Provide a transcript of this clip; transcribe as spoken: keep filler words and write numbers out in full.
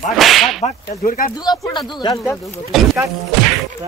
भाग भाग भाग, चल झूठ काट। दूगो फूल, दूगो। चल चल, झूठ काट।